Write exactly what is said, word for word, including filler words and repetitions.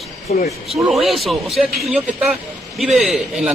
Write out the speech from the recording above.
Solo eso. Solo eso. O sea, que un señor que está, vive en la